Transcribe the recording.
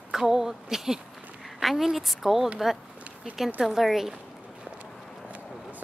Cold. I mean, it's cold, but you can tolerate.